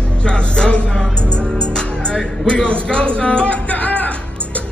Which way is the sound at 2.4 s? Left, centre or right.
Left.